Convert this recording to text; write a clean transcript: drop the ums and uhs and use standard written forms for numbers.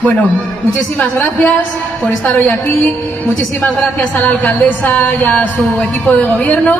Bueno, muchísimas gracias por estar hoy aquí, muchísimas gracias a la alcaldesa y a su equipo de gobierno.